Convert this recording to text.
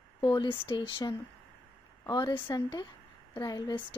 Police station, RS అంటే railway station.